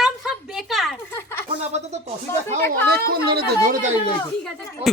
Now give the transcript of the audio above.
সব বেকার। এখন আপাতত কফিটা খাও, অনেকক্ষণ ধরে ধরে দাঁড়িয়ে রয়েছে। ঠিক আছে।